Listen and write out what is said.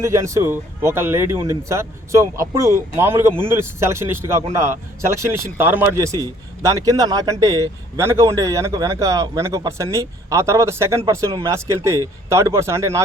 Gents ఒక lady ఉండింది sir. So అప్పుడు మామూలుగా ముందు సెలక్షన్ లిస్ట్ కాకుండా సెలక్షన్ లిస్ట్ని తారుమారు చేసి దాని కింద నాకంటే వెనక ఉండే వెనక పర్సన్ని, ఆ తర్వాత సెకండ్ పర్సన్ మ్యాథ్స్కి వెళ్తే థర్డ్ పర్సన్ అంటే.